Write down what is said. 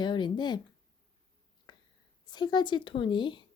계열인데 세 가지 톤이.